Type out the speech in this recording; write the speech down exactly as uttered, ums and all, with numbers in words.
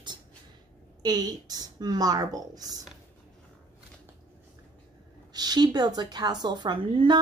Eight marbles. She builds a castle from